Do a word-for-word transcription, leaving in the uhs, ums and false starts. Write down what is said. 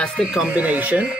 Fantastic combination.